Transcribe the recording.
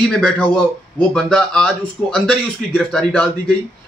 में बैठा हुआ वो बंदा आज उसको अंदर ही उसकी गिरफ्तारी डाल दी गई।